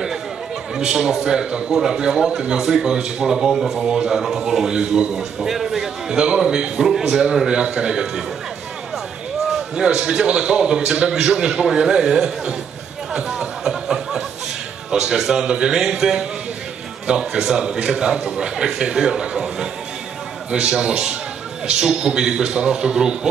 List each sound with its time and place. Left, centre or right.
0.7 s a man's voice: centre
9.5 s a sound: centre
9.9 s a man's voice: centre
13.1 s music: centre
14.9 s a man's voice: centre